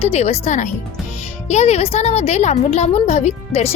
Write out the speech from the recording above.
देवस्थान आहे. या देवस्थानामध्ये लांबून लांबून भाविक दर्शन.